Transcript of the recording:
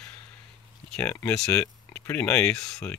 You can't miss it. It's pretty nice.